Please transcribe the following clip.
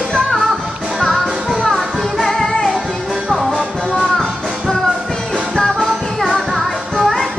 放我一个真孤单，何必查某囝来做？